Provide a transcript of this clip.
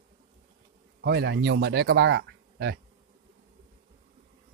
Có vẻ là nhiều mật đấy các bác ạ. Đây.